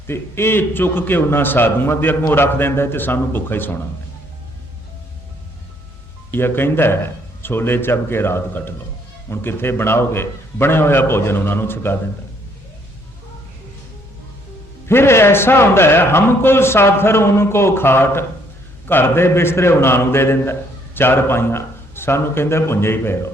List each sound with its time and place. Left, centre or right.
0.1 s speech: left
6.3 s speech: left
14.8 s speech: left